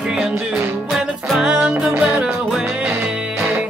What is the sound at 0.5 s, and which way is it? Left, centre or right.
Music, right.